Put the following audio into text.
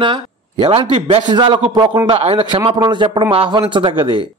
ఎలాంటి భేషజాలకు పోకుండా ఆయన క్షమాపణలు చెప్పడం ఆహ్వానించదగ్గదే.